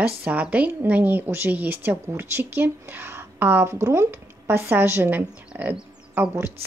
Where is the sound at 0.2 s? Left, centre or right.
Centre.